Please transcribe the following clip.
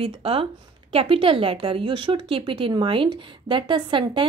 With a capital letter. You should keep it in mind that a